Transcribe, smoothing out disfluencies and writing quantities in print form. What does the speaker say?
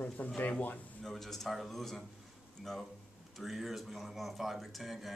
From day one. You know, we're just tired of losing. You know, 3 years we only won 5 Big Ten games.